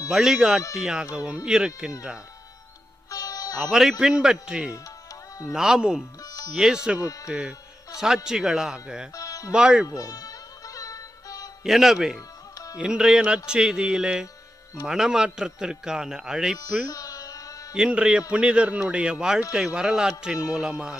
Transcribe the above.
வழிகாட்டியாகவும் இருக்கின்றார். அவரை பின்பற்றி நாமும் இயேசுவுக்கு சாட்சிகளாக வாழ்வோம். எனவே இன்றைய நற்செய்தியிலே மனமாற்றத்திற்கான அழைப்பு இன்றைய புனிதர்னுடைய வாழ்க்கை வரலாற்றின் மூலமாக.